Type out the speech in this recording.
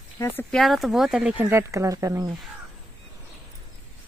वैसे प्यारा तो बहुत है लेकिन रेड कलर का नहीं है।